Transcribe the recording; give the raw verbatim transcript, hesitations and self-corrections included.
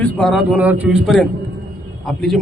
बारा दोन हजार चोवीसपर्यंत आपली जी.